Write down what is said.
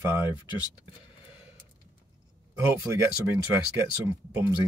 Just hopefully get some interest, get some bums in.